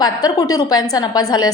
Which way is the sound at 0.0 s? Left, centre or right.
Centre.